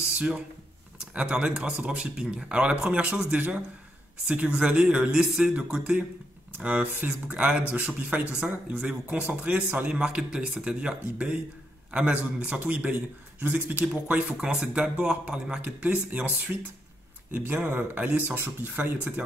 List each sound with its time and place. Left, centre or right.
1.1 s a man's voice: centre
15.6 s speech: right
17.6 s speech: right